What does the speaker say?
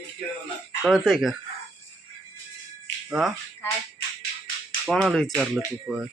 कळतंय का? हा? काय? कोणाला विचारलं तू पण?